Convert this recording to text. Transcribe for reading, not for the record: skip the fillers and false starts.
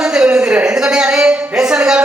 వెనుదిరిగారు. ఎందుకంటే అరే ration card.